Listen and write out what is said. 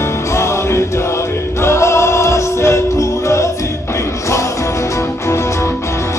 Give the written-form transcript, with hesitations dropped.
Are de-are naște curății prin har.